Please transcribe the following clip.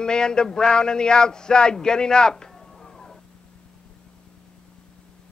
Amanda Brown on the outside getting up.